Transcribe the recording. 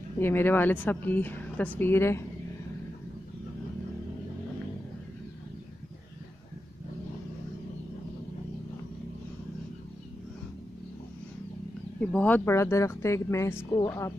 ये मेरे वालिद साहब की तस्वीर है। ये बहुत बड़ा दरख्त है, मैं इसको आप।